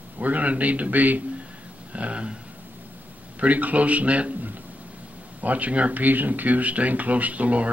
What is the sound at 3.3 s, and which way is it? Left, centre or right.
Speech, right.